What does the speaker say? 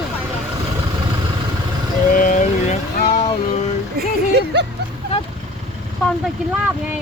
เออเหลือข้าวเลย พี่ทีมก็ ตอนไปกินลาบไง